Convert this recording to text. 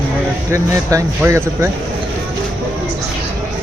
ট্রেনের টাইম হয়ে গেছে প্রায়।